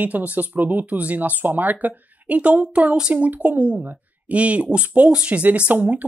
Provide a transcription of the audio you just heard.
Nos seus produtos e na sua marca. Então tornou-se muito comum, né? E os posts, eles são muito